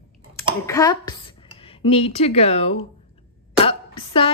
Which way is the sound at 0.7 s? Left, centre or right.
Centre.